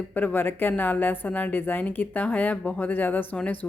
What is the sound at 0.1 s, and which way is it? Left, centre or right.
A woman's voice, left.